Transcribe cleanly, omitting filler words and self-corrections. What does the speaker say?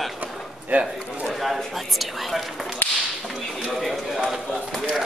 Yeah. Let's do it.